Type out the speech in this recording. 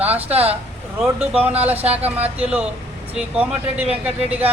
రాష్ట్ర రోడ్డు భవనాల శాఖ మాత్యులు శ్రీ కోమటిరెడ్డి వెంకటరెడ్డి గారు.